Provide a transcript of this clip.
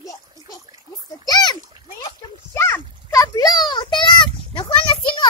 זה סותם, ויש גם שם, קבלו, תלם, נכון עשינו.